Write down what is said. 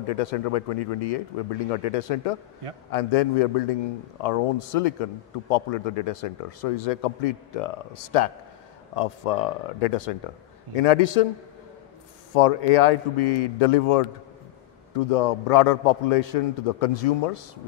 Data center by 2028. We're building our data center, and then we are building our own silicon to populate the data center. So it's a complete stack of data center. In addition, for AI to be delivered to the broader population, to the consumers,